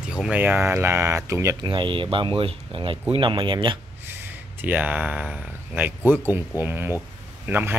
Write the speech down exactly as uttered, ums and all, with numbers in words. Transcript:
Thì hôm nay là chủ nhật ngày ba mươi, là ngày cuối năm anh em nhé. Thì à, ngày cuối cùng của một năm.